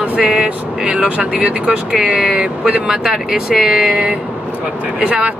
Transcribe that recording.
Entonces, los antibióticos que pueden matar esa